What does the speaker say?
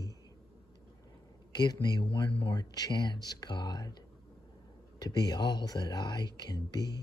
Give me one more chance, God, to be all that I can be.